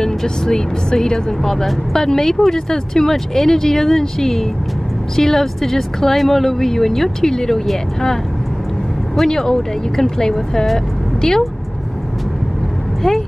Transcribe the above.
And just sleeps, so he doesn't bother. But Maple just has too much energy, doesn't she? She loves to just climb all over you, and you're too little yet, huh? When you're older, you can play with her. Deal? Hey?